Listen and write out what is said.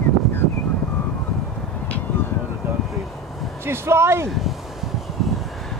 She's flying.